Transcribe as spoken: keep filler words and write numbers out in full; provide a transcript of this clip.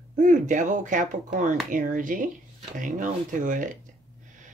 Ooh, Devil Capricorn energy. Hang on to it.